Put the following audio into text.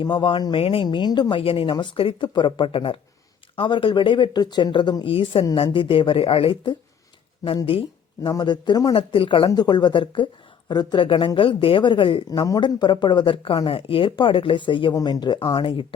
இமவான் மேனை மீண்டும் ஐயனை நமஸ்கரித்து புறப்பட்டனர். அவர்கள் விடைபெற்றுச் சென்றதும் ஈசன் நந்தி தேவரை அழைத்து, நந்தி, நமது திருமணத்தில் கலந்து கொள்வதற்கு ருத்ரகணங்கள் தேவர்கள் நம்முடன் புறப்படுவதற்கான ஏற்பாடுகளை செய்யவும் என்று ஆணையிட்டார்.